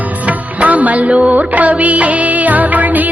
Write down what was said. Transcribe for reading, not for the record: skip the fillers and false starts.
அமலோற்பவியே அருள்.